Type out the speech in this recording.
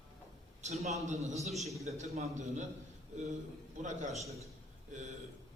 Tırmandığını, hızlı bir şekilde tırmandığını, buna karşılık.